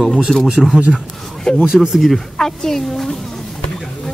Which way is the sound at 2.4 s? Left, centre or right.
Centre.